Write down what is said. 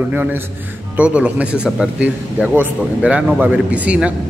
Reuniones todos los meses a partir de agosto. En verano va a haber piscina.